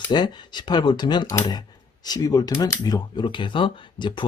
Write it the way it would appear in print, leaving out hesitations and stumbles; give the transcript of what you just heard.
18V면 아래, 12V면 위로 이렇게 해서 이제.